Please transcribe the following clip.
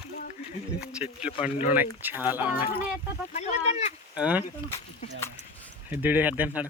చెట్లు పండ్లు ఉన్నాయి, చాలా ఉన్నాయి. ఆ? ఇద్దడు ఎద్దంటున్నాడు.